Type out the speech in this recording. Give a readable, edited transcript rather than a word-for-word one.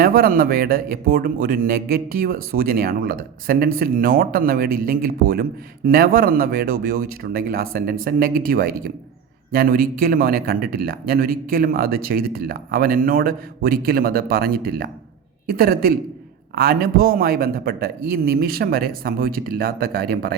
Never എന്ന word എപ്പോഴും ഒരു നെഗറ്റീവ് സൂചനയാണുള്ളത്. സെൻറ്റൻസിൽ നോട്ട് എന്ന വേർഡ് ഇല്ലെങ്കിൽ പോലും നെവർ എന്ന വേർഡ് ഉപയോഗിച്ചിട്ടുണ്ടെങ്കിൽ ആ സെൻറ്റൻസ് നെഗറ്റീവായിരിക്കും. ഞാൻ ഒരിക്കലും അവനെ കണ്ടിട്ടില്ല, ഞാൻ ഒരിക്കലും അത് ചെയ്തിട്ടില്ല, അവൻ എന്നോട് ഒരിക്കലും അത് പറഞ്ഞിട്ടില്ല. ഇത്തരത്തിൽ അനുഭവവുമായി ബന്ധപ്പെട്ട് ഈ നിമിഷം വരെ സംഭവിച്ചിട്ടില്ലാത്ത കാര്യം പറയാൻ.